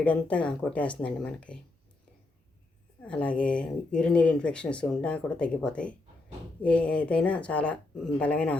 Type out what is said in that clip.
వేడంతా కొట్టేస్తుందండి మనకి. అలాగే urinary infections ఉన్నా కూడా తగ్గిపోతాయి. ఏదైనా చాలా బలమైన.